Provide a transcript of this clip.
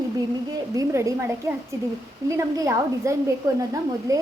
ಈ ಬೀಮಿಗೆ beam ready ಮಾಡೋಕ್ಕೆ ಹಚ್ಚಿದ್ದೀವಿ. ಇಲ್ಲಿ ನಮಗೆ ಯಾವ ಡಿಸೈನ್ ಬೇಕು ಅನ್ನೋದನ್ನ ಮೊದಲೇ.